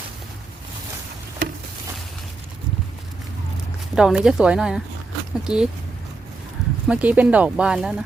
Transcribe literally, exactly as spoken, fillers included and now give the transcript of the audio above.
ดอกนี้จะสวยหน่อยนะ เมื่อกี้ เมื่อกี้เป็นดอกบานแล้วนะ